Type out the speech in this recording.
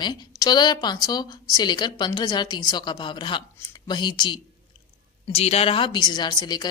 में 14,500 से लेकर 15,300 का भाव रहा। वहीं जीरा रहा 20,000 से लेकर।